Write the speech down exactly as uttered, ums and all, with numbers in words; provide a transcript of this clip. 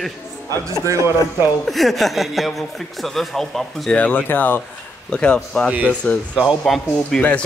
I'm just doing what I'm told. And then yeah, we'll fix it. This whole bumper's Yeah, look how, look how fucked yeah, this is. The whole bumper will be. That's